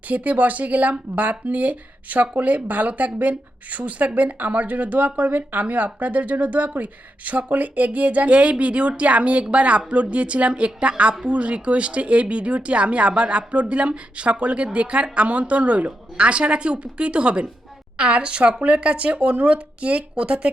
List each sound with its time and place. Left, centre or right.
0.1 s speech: right